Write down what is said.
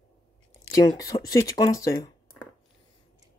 지금 스위치 꺼놨어요.